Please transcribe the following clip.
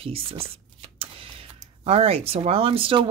Pieces. All right, so while I'm still